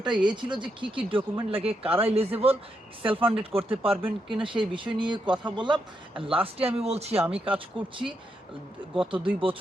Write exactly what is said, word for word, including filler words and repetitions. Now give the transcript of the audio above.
এই ছিল যে কী কী ডকুমেন্ট লাগে, কারা eligible, self funded করতে পারবেন কিনা, সেই বিষয় নিয়ে কথা বললাম। অ্যান্ড লাস্টে আমি বলছি, আমি কাজ করছি গত দুই বছর।